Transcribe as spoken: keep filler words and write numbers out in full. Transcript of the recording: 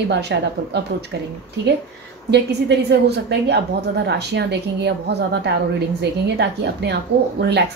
बार शायद आप अप्रोच करेंगे, ठीक है। या किसी तरीके से हो सकता है कि आप बहुत ज़्यादा राशियाँ देखेंगे या बहुत ज़्यादा टैरो रीडिंग्स देखेंगे ताकि अपने आप को रिलैक्स।